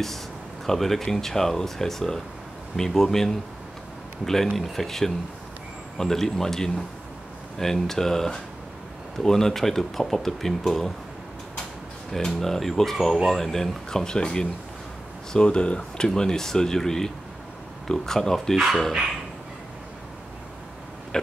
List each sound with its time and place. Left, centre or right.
0.7 s speech: centre
4.5 s speech: centre
12.1 s speech: centre